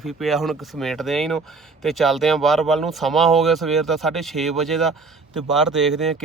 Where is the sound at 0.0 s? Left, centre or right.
Centre.